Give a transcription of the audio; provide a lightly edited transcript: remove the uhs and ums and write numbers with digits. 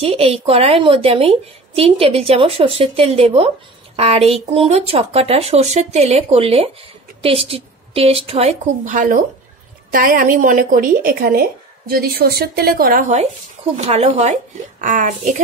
এই কড়াইয়ের মধ্যে আমি 3 টেবিল চামচ সর্ষের তেল দেব। আর এই কুমড়োর ছক্কাটা সর্ষের তেলে করলে টেস্ট হয় খুব ভালো, তাই আমি মনে করি এখানে যদি সর্ষের তেলে করা হয় খুব ভালো হয়। আর এখানে।